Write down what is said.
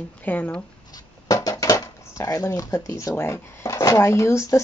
Panel. Sorry, let me put these away. So I used the